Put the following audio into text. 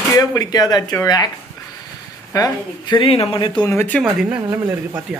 பிடிக்காத அச்சோ. சரி, நம்ம நேற்று ஒன்று வச்சோம், அது என்ன நிலைமையில இருக்கு பாத்தியா?